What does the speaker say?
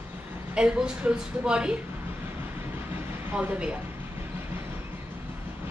Elbows close to the body, all the way up.